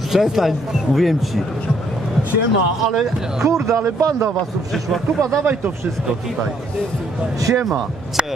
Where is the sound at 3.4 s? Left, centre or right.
Right.